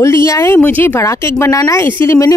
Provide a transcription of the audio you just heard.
लिया है। मुझे बड़ा केक बनाना है, इसीलिए मैंने।